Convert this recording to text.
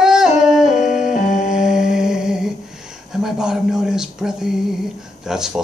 And my bottom note is breathy. That's